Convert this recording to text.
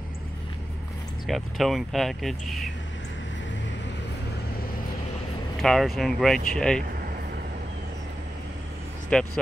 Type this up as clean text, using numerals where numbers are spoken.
It's got the towing package. Tires are in great shape. Steps